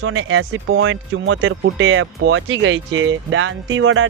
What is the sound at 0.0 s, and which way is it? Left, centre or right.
Speech, right.